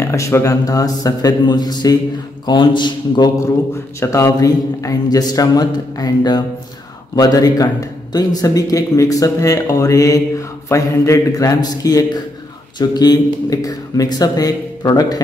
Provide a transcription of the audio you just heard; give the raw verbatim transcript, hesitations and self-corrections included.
अश्वगंधा, सफ़ेद मुलसी, कौंच, गोखरू, शतावरी and जस्टामत and वदरीकंठ। तो इन सभी के एक मिक्सअप है और ये पाँच सौ ग्राम्स की एक जो कि एक मिक्सअप है, एक प्रोडक्ट है।